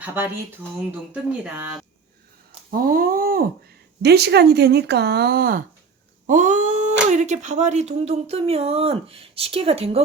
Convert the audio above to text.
밥알이 둥둥 뜹니다. 4시간이 되니까 이렇게 밥알이 둥둥 뜨면 식혜가 된 거.